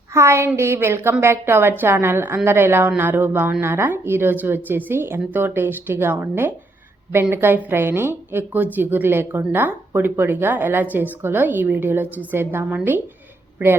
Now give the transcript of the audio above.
Hi అండి, welcome back to our channel. అందరు ఎలా ఉన్నారు? బాగున్నారా? ఈరోజు వచ్చేసి ఎంతో టేస్టీగా ఉండే బెండకాయ ఫ్రైని ఎక్కువ జిగురు లేకుండా పొడి పొడిగా ఎలా చేసుకోవాలో ఈ వీడియోలో చూసేద్దామండి. ఇప్పుడు.